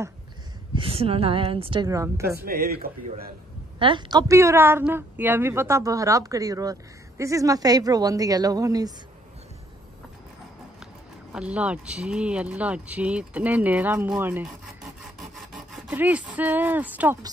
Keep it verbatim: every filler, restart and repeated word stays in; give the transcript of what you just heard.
इसना नां है इंस्टाग्राम पर। कसमें ये भी कपी हो रहा है। हैं? कपी हो रहा है ना? ये हमें पता खराब करी रो। This is my favorite one, the yellow one is. अल्लाह जी, अल्लाह जी, इतने नेरा मुंह ने। Idris, stop.